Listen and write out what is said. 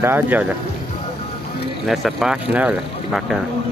Olha. Nessa parte, né? Olha, que bacana.